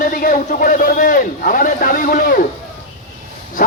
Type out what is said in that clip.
দিকে উঁচু করে ধরবেন আমাদের দাবিগুলো।